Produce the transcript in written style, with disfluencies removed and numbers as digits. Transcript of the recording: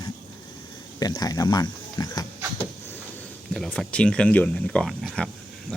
เปลี่ยนถ่ายน้ำมันนะครับ เดี๋ยวเรา flushing เครื่องยนต์กันก่อนนะครับ